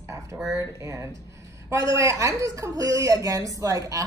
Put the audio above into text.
afterward. And by the way, I'm just completely against like